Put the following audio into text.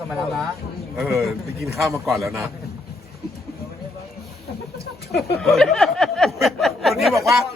มาแล้วนะ เออไปกินข้าวมาก่อนแล้วนะ คนนี้บอกว่า